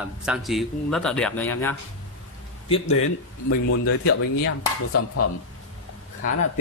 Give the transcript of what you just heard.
Trang trí cũng rất là đẹp này anh em nhá. Tiếp đến mình muốn giới thiệu với anh em một sản phẩm khá là.